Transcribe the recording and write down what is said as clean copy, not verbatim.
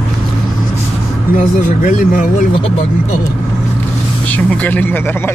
Нас даже галимая Вольво обогнала. Почему галимая? Нормально.